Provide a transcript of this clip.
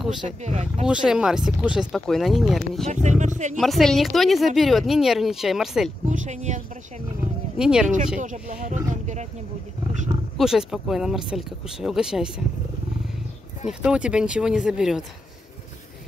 Кушай. Кушай, Марси, кушай спокойно, не нервничай. Марсель, Марсель, Марсель, никто не заберет, не нервничай, Марсель. Кушай, не обращай внимания. Не нервничай. Ричард тоже благородно, он отбирать не будет. Кушай. Кушай спокойно, Марселька, кушай, угощайся. Никто у тебя ничего не заберет.